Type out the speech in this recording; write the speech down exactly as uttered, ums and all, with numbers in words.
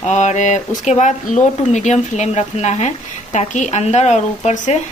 और उसके बाद लो to medium flame रखना है ताकि अंदर और ऊपर से।